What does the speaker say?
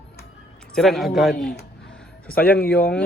Sira na agad. So sayang yung